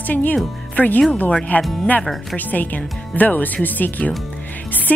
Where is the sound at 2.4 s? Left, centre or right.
Left.